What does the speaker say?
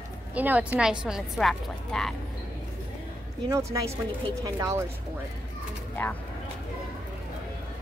You know it's nice when it's wrapped like that. You know it's nice when you pay $10 for it. Yeah.